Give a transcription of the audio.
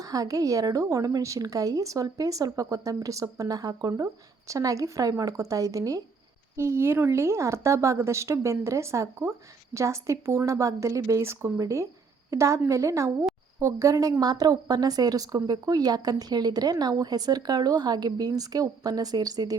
ಹಾಗೆ 2 ಒಣಮೆಣಸಿನ್ಕಾಯಿ, ಸ್ವಲ್ಪ ಸ್ವಲ್ಪ ಕೊತ್ತಂಬರಿ ಸೊಪ್ಪನ್ನು ಹಾಕ್ಕೊಂಡು ಚೆನ್ನಾಗಿ ಫ್ರೈ ಮಾಡ್ಕೊತಾ ಇದ್ದೀನಿ. ಈ ಈರುಳ್ಳಿ ಅರ್ಧ ಭಾಗದಷ್ಟು ಬೆಂದರೆ ಸಾಕು, ಜಾಸ್ತಿ ಪೂರ್ಣ ಭಾಗದಲ್ಲಿ ಬೇಯಿಸ್ಕೊಂಬಿಡಿ. ಇದಾದಮೇಲೆ ನಾವು ಒಗ್ಗರಣೆಗೆ ಮಾತ್ರ ಉಪ್ಪನ್ನು ಸೇರಿಸ್ಕೊಬೇಕು. ಯಾಕಂತ ಹೇಳಿದರೆ ನಾವು ಹೆಸರುಕಾಳು ಹಾಗೆ ಬೀನ್ಸ್ಗೆ ಉಪ್ಪನ್ನು ಸೇರಿಸಿದ್ದೀವಿ.